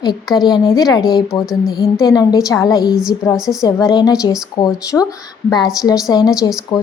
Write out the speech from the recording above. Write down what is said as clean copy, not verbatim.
Egg curry అనేది ready అయిపోతుంది. ఇంతేనండి, చాలా ఈజీ ప్రాసెస్. ఎవరైనా చేసుకోవచ్చు, బ్యాచిలర్స్ అయినా చేసుకోవచ్చు.